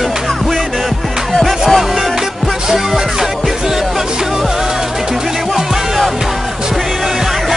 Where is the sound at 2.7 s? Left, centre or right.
Centre.